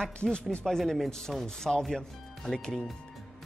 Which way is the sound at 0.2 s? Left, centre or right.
Left.